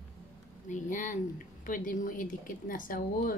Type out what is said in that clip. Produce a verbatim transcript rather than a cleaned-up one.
Ayan. Pwede mo idikit na sa wall.